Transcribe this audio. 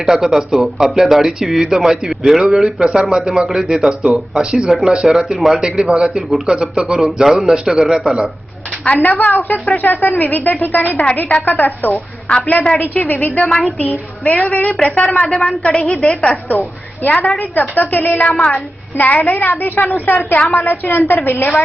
टाकत असतो. आपल्या धाडीची विविध माहिती वेळोवेळी प्रसार माध्यमाकडे देत असतो. अशीच घटना शहरातील मालटेकडी भागातील गुटखा जप्त करून जाळून नष्ट करण्यात आला. अन्न व औषध प्रशासन विविध ठिकाणी धाडी टाकत असतो. आपल्या धाडीची विविध माहिती वेळोवेळी प्रसारमाध्यमांकडेही देत असतो. या धाडीत जप्त केलेला माल न्यायालयीन आदेशानुसार त्या मालाची नंतर विल्हेवाट.